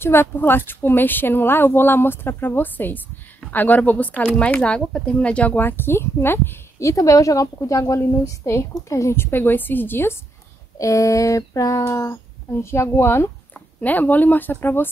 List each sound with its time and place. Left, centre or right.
0.0 s speech: left
6.8 s a woman's voice: left
10.8 s child singing: left
12.6 s a woman's voice: left
13.7 s speech: left